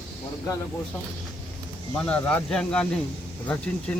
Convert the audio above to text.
వర్గాల కోసం మన రాజ్యాంగాన్ని రచించిన.